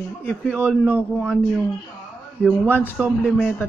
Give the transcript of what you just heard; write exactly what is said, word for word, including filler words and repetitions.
If we all know kung ano yung yung ones complement at